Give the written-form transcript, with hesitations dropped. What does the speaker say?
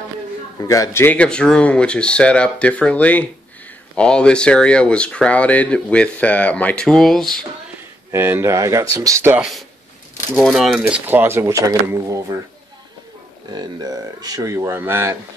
We've got Jacob's room, which is set up differently. All this area was crowded with my tools, and I got some stuff going on in this closet, which I'm going to move over and show you where I'm at.